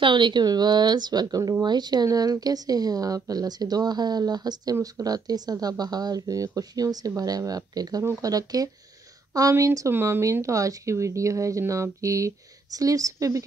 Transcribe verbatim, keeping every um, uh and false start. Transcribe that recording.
अस्सलाम viewers, welcome to my channel। कैसे हैं आप? अल्लाह से दुआ है, अल्लाह हंसते मुस्कुराते सदा बहार हुए खुशियों से भरे हुए आपके घरों को रखे, आमीन सुम्मा आमीन। तो आज की वीडियो है जनाब जी स्लीव्स पे भी।